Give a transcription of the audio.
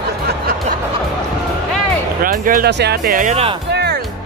Hey! Brown girl daw si ate. Ayan na. Girl!